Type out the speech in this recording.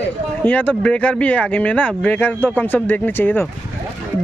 यहाँ तो ब्रेकर भी है आगे में ना, ब्रेकर तो कम से कम देखनी चाहिए। तो।